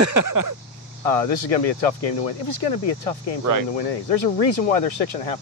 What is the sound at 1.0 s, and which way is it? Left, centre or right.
Speech, left.